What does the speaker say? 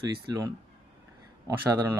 Swiss loan, অসাধারণ।